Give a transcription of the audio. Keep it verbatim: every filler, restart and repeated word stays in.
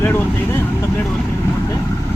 Blade ஒரு side, அந்த blade ஒரு சைடு போட்டு.